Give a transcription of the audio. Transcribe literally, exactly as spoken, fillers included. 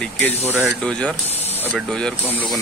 Leakage हो रहा है डोजर। अब डोजर को हम लोगों।